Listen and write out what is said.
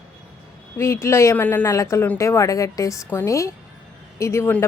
వీటిలో ఏమన్నా నలకలు ఉంటే వడగట్టేసుకొని ఇది ఉండ.